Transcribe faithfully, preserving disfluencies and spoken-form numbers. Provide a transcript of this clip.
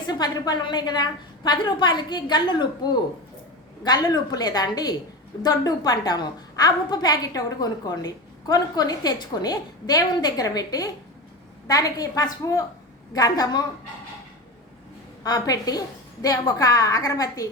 పది రూపాయలు ఉన్నాయి కదా, పది రూపాయలకి గల్లులుప్పు, గల్లులుప్పు లేదా అండి, దొడ్డు ఉప్పు అంటాము. ఆ ఉప్పు ప్యాకెట్ ఒకటి కొనుక్కోండి. కొనుక్కొని తెచ్చుకొని దేవుని దగ్గర పెట్టి దానికి పసుపు గంధము పెట్టి దే ఒక అగరబత్తి.